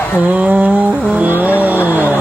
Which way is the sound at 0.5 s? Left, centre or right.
Centre.